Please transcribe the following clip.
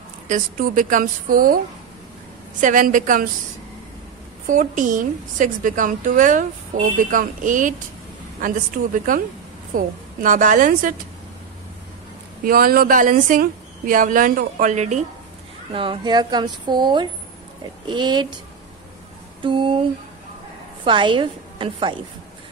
This 2 becomes 4, 7 becomes 14, 6 become 12, 4 become 8, and this 2 become 4. Now balance it. We all know balancing. We have learned already. Now here comes 4, 8, 2, 5 and 5.